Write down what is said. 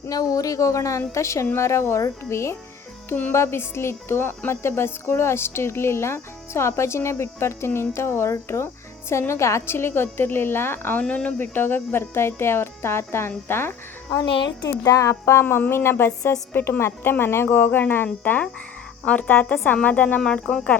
ನಾವು ಊರಿಗೆ ಹೋಗೋಣ ಅಂತ ಶನಿವಾರ ಹೊರಟ್ವಿ. ತುಂಬ ಬಿಸಿಲಿತ್ತು ಮತ್ತು ಬಸ್ಗಳು ಅಷ್ಟಿರಲಿಲ್ಲ. ಸೊ ಅಪ್ಪಾಜಿನೇ ಬಿಟ್ಟು ಬರ್ತೀನಿ ಅಂತ ಹೊರಟ್ರು. ಸಣ್ಣಗೆ ಆ್ಯಕ್ಚುಲಿ ಗೊತ್ತಿರಲಿಲ್ಲ ಅವನನ್ನು ಬಿಟ್ಟೋಗಕ್ಕೆ ಬರ್ತೈತೆ ಅವ್ರ ತಾತ ಅಂತ. ಅವನು ಹೇಳ್ತಿದ್ದ, ಅಪ್ಪ ಮಮ್ಮಿನ ಬಸ್ ಹತ್ಸ್ಬಿಟ್ಟು ಮತ್ತೆ ಮನೆಗೆ ಹೋಗೋಣ ಅಂತ. ಅವ್ರ ತಾತ ಸಮಾಧಾನ ಮಾಡ್ಕೊಂಡು.